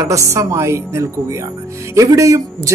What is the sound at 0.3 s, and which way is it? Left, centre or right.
Speech, right.